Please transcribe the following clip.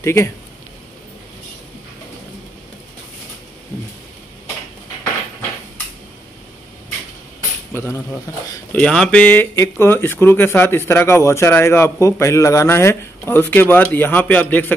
ठीक है, बताना थोड़ा सा। तो यहाँ पे एक स्क्रू के साथ इस तरह का वॉचर आएगा, आपको पहले लगाना है और उसके बाद यहाँ पे आप देख सकते।